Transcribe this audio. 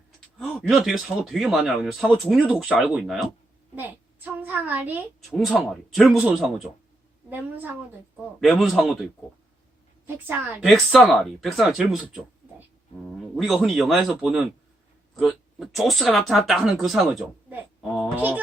헉, 유나 되게 상어 되게 많이 알고 있네요. 상어 종류도 혹시 알고 있나요? 네. 청상아리, 정상아리. 제일 무서운 상어죠. 레몬상어도 있고 레몬 상어도 있고. 백상아리. 백상아리. 백상아리 제일 무섭죠. 네. 우리가 흔히 영화에서 보는 그 조스가 나타났다 하는 그 상어죠. 네. 어.